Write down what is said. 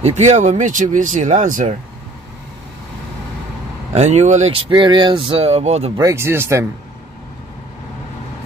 If you have a Mitsubishi Lancer and you will experience about the brake system,